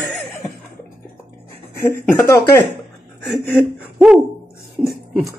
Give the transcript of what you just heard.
Not okay. Woo.